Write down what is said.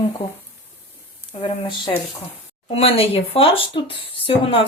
Вермишельку. У мене є фарш тут всього-навсього.